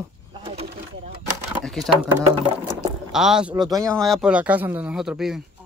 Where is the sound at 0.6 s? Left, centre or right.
Right.